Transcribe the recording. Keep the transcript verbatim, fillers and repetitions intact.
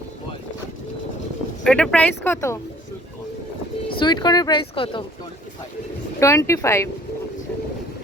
এটা প্রাইস কত? সুইট কর্নের প্রাইস কত? Twenty five.